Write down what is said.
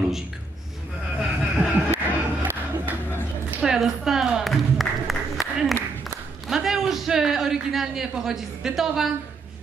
Luzik. Co ja dostałam? Mateusz oryginalnie pochodzi z Bytowa.